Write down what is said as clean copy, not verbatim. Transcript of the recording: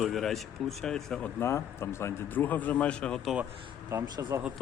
Речі, виходить, одна, там ззаді друга вже майже готова, там ще заготова.